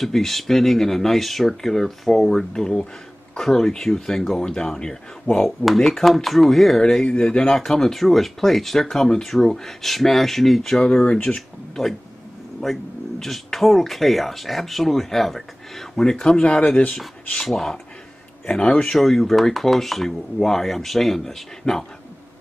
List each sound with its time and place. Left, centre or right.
0.0 s speech: centre
10.8 s speech: centre
17.4 s speech: centre